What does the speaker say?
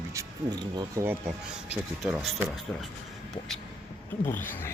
Kurwa, jaka łapa. Czekaj, teraz, teraz, teraz. Patrz. Kurwa.